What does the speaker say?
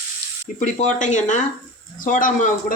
இப்படி போட்டிங்கன்னா சோடா மாவு கூட.